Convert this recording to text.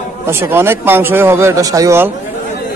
দর্শক অনেক মাংসই হবে, এটা সাইওয়াল।